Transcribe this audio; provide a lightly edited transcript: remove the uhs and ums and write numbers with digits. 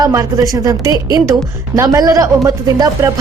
ಮಾರ್ಗದರ್ಶನದಂತೆ ಇಂದು ನಮ್ಮೆಲ್ಲರ ಒಮ್ಮತದಿಂದ.